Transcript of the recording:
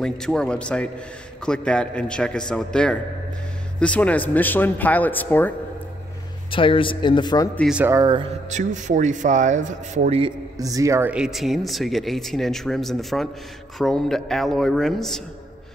Link to our website. Click that and check us out there. This one has Michelin Pilot Sport tires in the front. These are 245/40 ZR18, so you get 18-inch rims in the front, chromed alloy rims.